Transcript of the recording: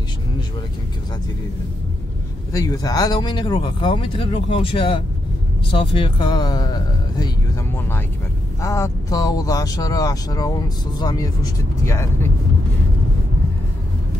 Ijj n nnej, walakin yemken ɣa tiri tayyut ɛad, umi nniɣ ruxa, qa umi tɣir ruxa uca ṣafi, qa tayyut am nnhar ikmer. Ad taweḍ 10, 10:30, zeɛma fuc teddi.